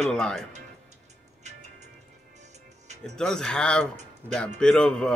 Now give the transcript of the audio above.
Gonna lie, it does have that bit of